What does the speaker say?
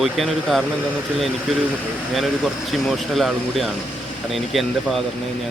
ചോദിക്കാനൊരു കാരണം എന്താണെന്ന് വെച്ചാൽ ഞാനൊരു കുറച്ച് ഇമോഷണൽ ആളും കൂടിയാണ്. കാരണം എനിക്ക് എന്റെ ഫാദറിനെ ഞാൻ